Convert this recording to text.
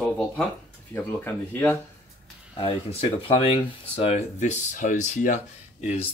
12 volt pump. If you have a look under here, you can see the plumbing. So this hose here is